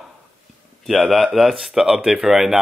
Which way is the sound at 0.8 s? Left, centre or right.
Centre.